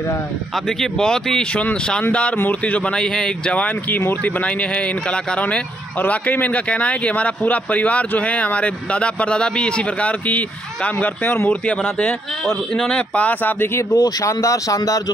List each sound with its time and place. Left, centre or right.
0.9 s speech: centre
3.0 s speech: centre
3.5 s speech: left
6.0 s speech: left
11.4 s speech: left
12.7 s speech: centre
13.1 s speech: left
13.7 s speech: left